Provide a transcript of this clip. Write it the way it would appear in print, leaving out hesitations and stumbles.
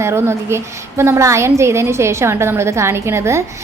നിറവും നോക്കിക്കേ. ഇപ്പോൾ നമ്മൾ അയൺ ചെയ്തതിന് ശേഷമാണ് നമ്മളിത് കാണിക്കണത്.